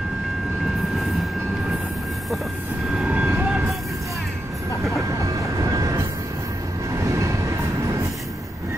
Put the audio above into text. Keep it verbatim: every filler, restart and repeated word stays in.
(no speech)